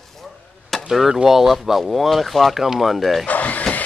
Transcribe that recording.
Third wall up about 1 o'clock on Monday.